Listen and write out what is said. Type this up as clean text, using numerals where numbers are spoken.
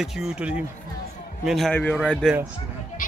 Take you to the main highway right there.